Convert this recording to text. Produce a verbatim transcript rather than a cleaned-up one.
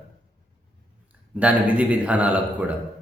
దాని విధి విధానాలకు కూడా.